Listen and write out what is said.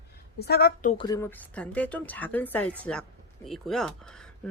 사각도 그림은 비슷한데 좀 작은 사이즈이고요.